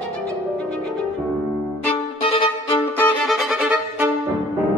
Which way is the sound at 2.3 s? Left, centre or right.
Left.